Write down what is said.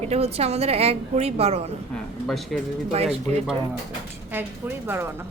এটা হচ্ছে আমাদের 1 ভরি 12 আনা। হ্যাঁ, 22 ক্যারেটের ভিতরে 1 ভরি 12 আনাতে। 1 ভরি 12 আনা।